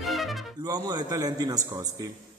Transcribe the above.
L'uomo dai talenti nascosti.